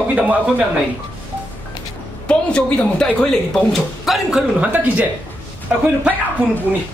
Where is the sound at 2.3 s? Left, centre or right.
Centre.